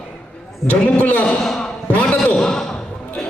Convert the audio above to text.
జముకుల పాటతో.